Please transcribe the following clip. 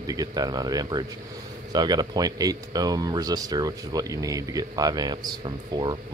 To get that amount of amperage. So I've got a 0.8 ohm resistor, which is what you need to get 5 amps from 4